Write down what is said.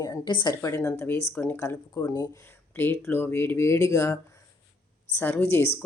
అంటే సరిపడినంత వేసుకొని కలుపుకొని ప్లేట్లో వేడివేడిగా సర్వ్ చేసుకో.